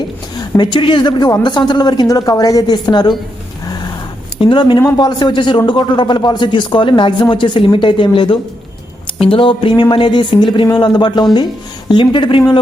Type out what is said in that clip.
Maturity చేసేటప్పటికి 100 సంవత్సరాల వరకు ఇందులో కవరేజ్ అయితే ఇస్తున్నారు. ఇందులో మినిమం పాలసీ వచ్చేసి 2 కోట్ల రూపాయల పాలసీ తీసుకోవాలి. మ్యాక్సిమం వచ్చేసి లిమిట్ అయితే ఏం లేదు. ఇందులో ప్రీమియం అనేది సింగిల్ ప్రీమియంలో అందుబాటులో ఉంది. లిమిటెడ్ ప్రీమియంలో.